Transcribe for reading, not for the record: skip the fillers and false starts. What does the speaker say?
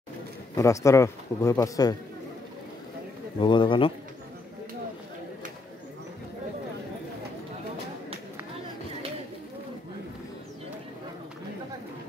ରାସ୍ତାର ଉଭୟ ପାର୍ଶ୍ୱରେ ଭୋଗ ଦୋକାନ।